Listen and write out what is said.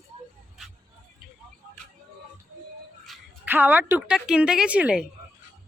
খাবার টুকটাক কিনতে গেছিলে?